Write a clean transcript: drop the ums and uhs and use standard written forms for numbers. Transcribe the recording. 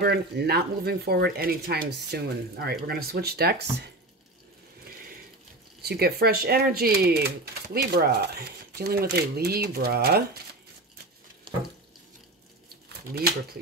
Not moving forward anytime soon. All right, we're going to switch decks to get fresh energy. Libra. Dealing with a Libra. Libra, please.